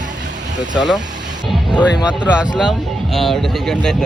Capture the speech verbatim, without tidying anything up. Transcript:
তো চলো, তো এইমাত্র আসলাম আর এইখানটায়।